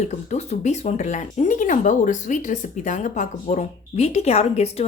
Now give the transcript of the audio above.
Welcome to Subi's Wonderland. இன்னைக்கு நம்ம ஒரு ஸ்வீட் ரெசிபி தாங்க பார்க்க போகிறோம். வீட்டுக்கு யாரும் கெஸ்ட்